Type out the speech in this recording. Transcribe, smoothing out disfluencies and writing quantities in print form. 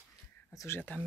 A cóż ja tam